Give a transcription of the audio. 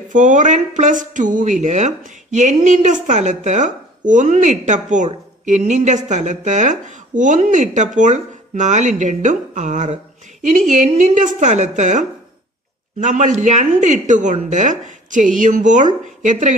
4n plus 2-വില് എന്നിന്റെ സ്ഥലത്ത് ഒന്നിട്ടപ്പോൾ, എന്നിന്റെ സ്ഥലത്ത് ഒന്നിട്ടപ്പോൾ 4 2 6. ഇനി എന്നിന്റെ സ്ഥലത്ത് നമ്മൾ 2 ഇട്ടുകൊണ്ട് ചെയ്യുമ്പോൾ എത്ര?